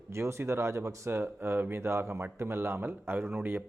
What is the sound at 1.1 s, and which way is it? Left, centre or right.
Speech, right.